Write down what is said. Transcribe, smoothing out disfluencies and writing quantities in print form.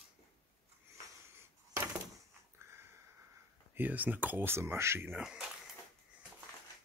Hier ist eine große Maschine.